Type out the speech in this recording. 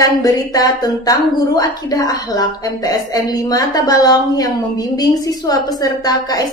Berita tentang guru akidah akhlak MTSN 5 Tabalong yang membimbing siswa peserta KS.